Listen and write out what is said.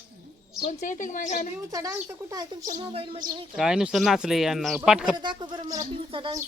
कोणचं येते का माझ्या? पिऊचा डान्स कुठं आहे तुमच्या मोबाईल मध्ये आहे का? काय नुसतं नाचले यांना पाटखप. बरं, दाखव बरं मला पिऊचा डान्स.